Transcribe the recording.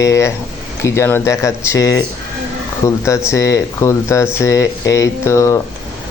কি যেন দেখাচ্ছে, খুলতাছে খুলতাছে, এই তো।